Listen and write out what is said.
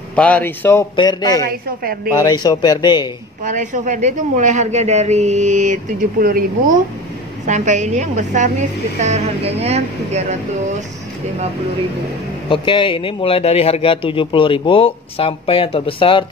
Paraiso Verde. Paraiso Verde. Paraiso Verde. Paraiso Verde itu mulai harga dari 70.000 sampai ini yang besar nih sekitar harganya 350.000. Oke, ini mulai dari harga 70.000 sampai yang terbesar.